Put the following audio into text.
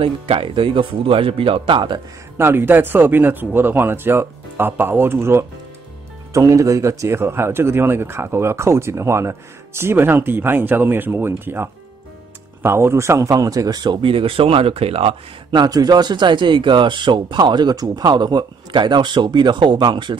一个改的一个幅度还是比较大的。那履带侧边的组合的话呢，只要把握住说中间这个一个结合，还有这个地方的一个卡扣要扣紧的话呢，基本上底盘以下都没有什么问题啊。把握住上方的这个手臂的一个收纳就可以了啊。那最主要是在这个手炮这个主炮的或改到手臂的后方是。